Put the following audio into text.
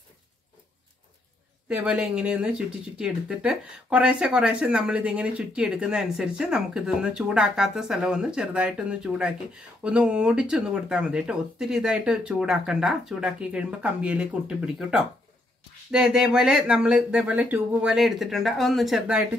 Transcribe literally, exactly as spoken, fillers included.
ഇതേപോലെ ഇങ്ങനെയൊന്ന് ചുറ്റി ചുറ്റി എടുത്തിട്ട് കുറേശ്ശെ കുറേശ്ശെ നമ്മളിതിങ്ങനെ ചുറ്റി എടുക്കുന്നതനുസരിച്ച് നമുക്കിതൊന്ന് ചൂടാക്കാത്ത സ്ഥലമൊന്ന് ചെറുതായിട്ടൊന്ന് ചൂടാക്കി ഒന്ന് ഓടിച്ചൊന്ന് കൊടുത്താൽ മതി കേട്ടോ. ഒത്തിരി ഇതായിട്ട് ചൂടാക്കണ്ട, ചൂടാക്കി കഴിയുമ്പോൾ കമ്പിയിലേക്ക് ഒട്ടിപ്പിടിക്കും കേട്ടോ. ഇതേ ഇതേപോലെ നമ്മൾ ഇതേപോലെ ട്യൂബ് പോലെ എടുത്തിട്ടുണ്ട്. അതൊന്ന് ചെറുതായിട്ട്